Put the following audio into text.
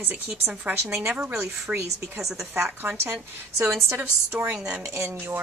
It keeps them fresh and they never really freeze because of the fat content. So instead of storing them in your